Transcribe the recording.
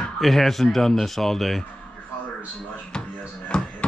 It hasn't done this all day. Your father is a legend, but he hasn't had a hit.